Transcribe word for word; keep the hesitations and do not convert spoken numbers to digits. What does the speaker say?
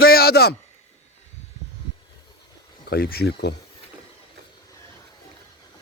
Ya adam. Kayıp Jilko.